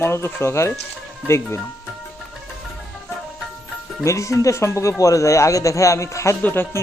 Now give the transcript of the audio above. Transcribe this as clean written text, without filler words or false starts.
মনোযোগ সহকারে দেখবেন। মেডিসিনটা সম্পর্কে পরে যায়, আগে দেখায় আমি খাদ্যটা কি।